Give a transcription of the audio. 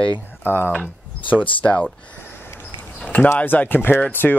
So it's stout. Knives I'd compare it to.